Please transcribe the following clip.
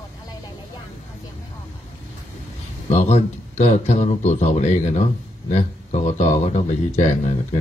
อะไรหลาย ๆ อย่างค่ะเสียงไม่ออกอะ เราก็ท่านก็ต้องตรวจสอบกันเองกันเนาะนะกกตก็ต้องไปชี้แจงกัน